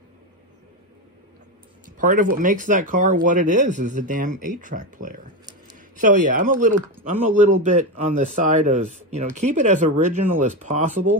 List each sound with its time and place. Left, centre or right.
2.0 s speech: right